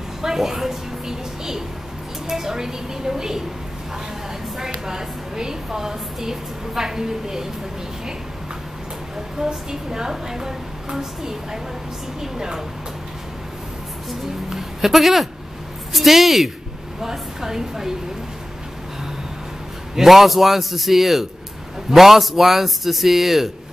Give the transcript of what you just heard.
Why haven't you finished it? It has already been a week. I'm sorry, boss. I'm waiting for Steve to provide me with the information. Call Steve now. I want call Steve. I want to see him now. Eh, panggil lah. Steve! Boss calling for you. Yes. Boss wants to see you. Boss wants to see you.